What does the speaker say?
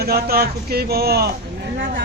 దాత సుఖీ భవ.